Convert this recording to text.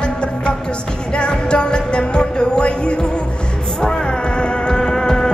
Let the fuckers get down, don't let them wonder why you frown.